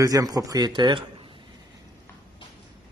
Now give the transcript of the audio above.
Deuxième propriétaire.